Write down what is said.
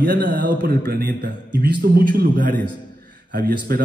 Había nadado por el planeta y visto muchos lugares. Había esperado.